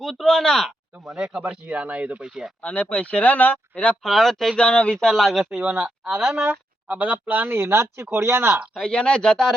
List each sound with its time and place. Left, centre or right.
0.0 s speech: centre
1.1 s speech: centre
2.6 s speech: centre
4.0 s speech: centre
5.0 s speech: centre; by 8.6 s right
8.7 s speech: centre